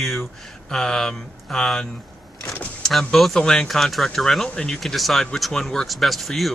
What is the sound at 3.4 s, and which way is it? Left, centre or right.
Speech, centre.